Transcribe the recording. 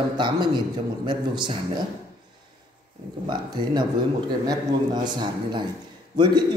180.000 cho một mét vuông sàn nữa. Các bạn thấy là với một cái mét vuông sàn như này, với cái